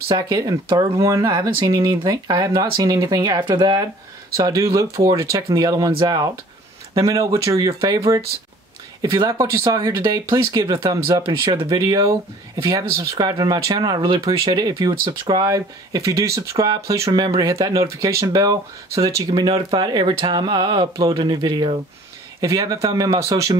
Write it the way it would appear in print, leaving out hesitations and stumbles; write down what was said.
second, and third one. I haven't seen anything. I have not seen anything after that. So I do look forward to checking the other ones out. Let me know which are your favorites. If you like what you saw here today, please give it a thumbs up and share the video. If you haven't subscribed to my channel, I really appreciate it if you would subscribe. If you do subscribe, please remember to hit that notification bell so that you can be notified every time I upload a new video. If you haven't found me on my social